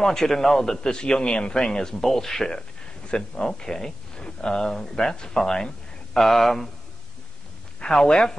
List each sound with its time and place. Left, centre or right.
0.0 s a man's voice: centre
7.8 s a man's voice: centre